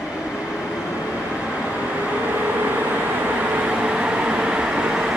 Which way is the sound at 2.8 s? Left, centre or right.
Right.